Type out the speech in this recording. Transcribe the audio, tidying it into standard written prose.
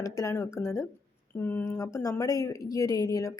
കലത്തിലാണ് വെക്കുന്നത്. അപ്പം നമ്മുടെ ഈ ഒരു ഏരിയയിലൊക്കെ.